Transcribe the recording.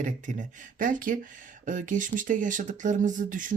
Gerektiğini. Belki geçmişte yaşadıklarınızı düşün.